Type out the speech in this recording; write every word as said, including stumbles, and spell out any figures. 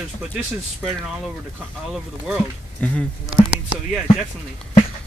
But this is spreading all over the all over the world. Mm-hmm. You know what I mean? So yeah, definitely.